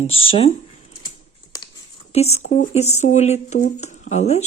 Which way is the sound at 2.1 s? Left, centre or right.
Left.